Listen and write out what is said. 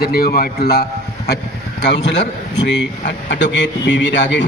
ആദരണീയവുമായിട്ടുള്ള councillor Shri advocate VV Rajesh.